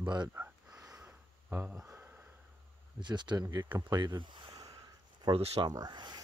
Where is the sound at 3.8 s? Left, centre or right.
Right.